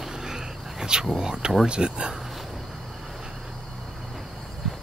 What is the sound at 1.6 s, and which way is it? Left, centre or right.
Speech, right.